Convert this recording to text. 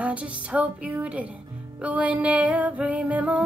I just hope you didn't ruin every memory.